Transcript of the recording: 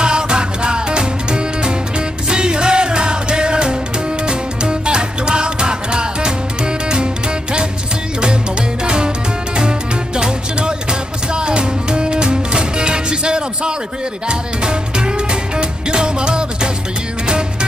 Crocodile. See you later, alligator. After a while, crocodile. Can't you see you're in my way now? Don't you know you cramp my style? She said, I'm sorry, pretty daddy. You know my love is just for you.